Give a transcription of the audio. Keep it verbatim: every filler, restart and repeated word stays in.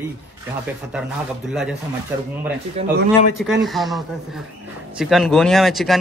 यहाँ पे खतरनाक अब्दुल्ला जैसे मच्छर घूम रहे हैं। चिकन गोनिया में चिकन ही खाना होता है सिर्फ। चिकन गोनिया में चिकन।